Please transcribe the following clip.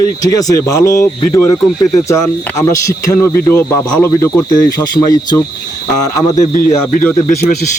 ঠিক আছে, ভালো ভিডিও এরকম পেতে চান, আমরা শিক্ষণীয় ভিডিও বা ভালো ভিডিও করতে সবসময় ইচ্ছুক। আর আমাদের ভিডিওতে বেশি বেশি।